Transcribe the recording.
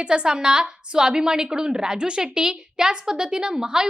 सामना स्वाभिमानीकडून राजू शेट्टी, त्याच पद्धतीनं.